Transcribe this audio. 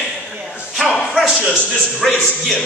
How precious this grace gift.